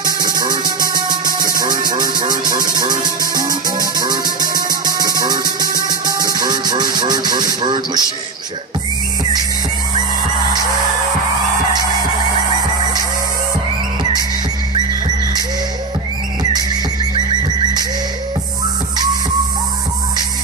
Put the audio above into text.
The bird, the bird, bird, bird, bird, bird, bird, the bird, the bird, bird, bird, bird, bird machine. Check.